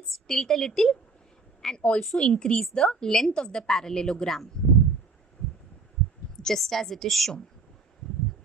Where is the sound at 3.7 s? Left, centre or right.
Centre.